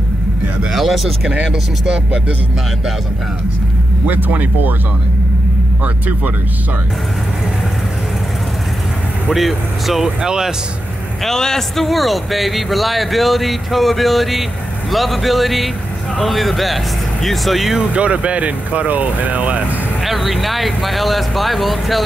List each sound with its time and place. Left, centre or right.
0.7 s a man's voice: centre
1.3 s speech: right
4.1 s speech: right
9.3 s a man's voice: centre
10.2 s speech: centre
11.2 s a man's voice: centre
17.7 s speech: right
20.1 s a man's voice: centre